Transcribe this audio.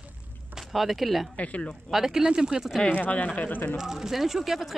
هذا كله؟ اي كله. هذا كله انت مخيطته؟ اي هذا أنا خيطته. زين نشوف كيف.